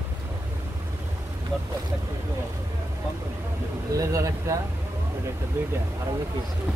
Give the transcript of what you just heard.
Laser একটা, এটা একটা, দুইটা, আর কি?